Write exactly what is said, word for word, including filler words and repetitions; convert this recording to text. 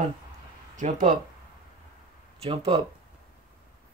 Jump up. Jump up.